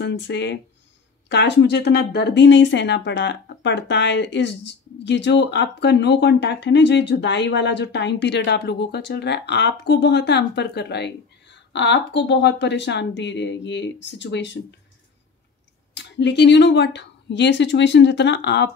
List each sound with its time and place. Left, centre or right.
0.0 s speech: left
15.9 s speech: left